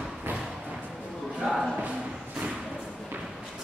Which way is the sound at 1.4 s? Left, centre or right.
Centre.